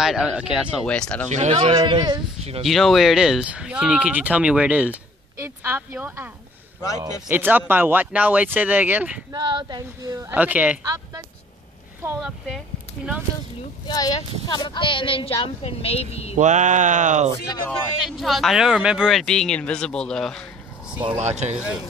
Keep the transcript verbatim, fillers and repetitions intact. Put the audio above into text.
Right, uh, okay, that's not west. I don't think She knows where it is. She knows. You know where it is? Can you could you tell me where it is? It's up your ass. Right, left, It's up my what now? Wait, say that again. No, thank you. I Okay. It's up that pole up there. You know those loops? Yeah, you have to come up there and then jump and maybe. Wow. I don't remember it being invisible though. Well, I changed it.